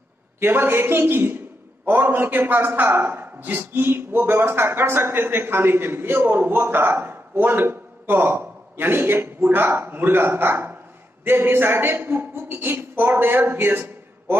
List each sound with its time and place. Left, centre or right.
0.4 s a man's voice: right